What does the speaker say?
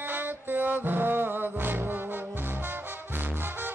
Te ha dado.